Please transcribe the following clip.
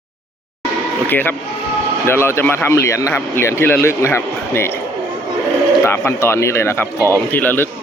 โอเคครับ เดี๋ยวเราจะมาทำเหรียญนะครับ เหรียญที่ระลึกนะครับนี่ ตามขั้นตอนนี้เลยนะครับ ของที่ระลึก